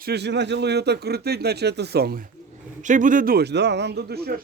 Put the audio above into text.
Що ж і почало його так крутити, наче те саме. Ще й буде дощ, да? Нам до дощу.